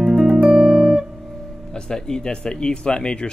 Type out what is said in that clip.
That's that E flat major